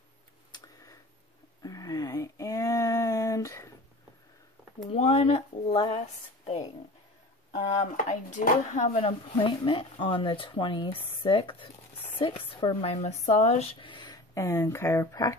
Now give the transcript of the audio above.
Alright, and one last thing. I do have an appointment on the 26th for my massage and chiropractic.